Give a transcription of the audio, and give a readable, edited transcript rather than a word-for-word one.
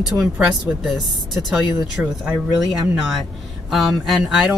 Too impressed with this, to tell you the truth. I really am not. And I don't.